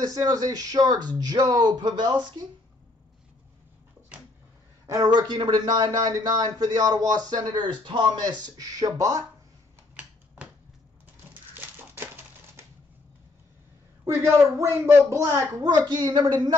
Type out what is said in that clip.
The San Jose Sharks, Joe Pavelski. And a rookie number to 999 for the Ottawa Senators, Thomas Chabot. We've got a rainbow black rookie number to